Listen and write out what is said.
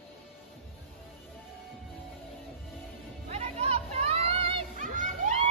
Way to go, Paige!